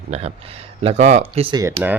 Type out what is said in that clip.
นะครับ แล้วก็พิเศษนะ